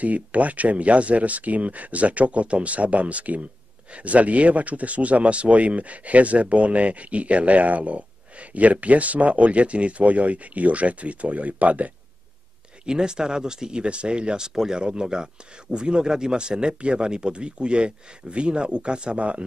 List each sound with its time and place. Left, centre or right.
0.0 s speech: right
12.8 s speech: right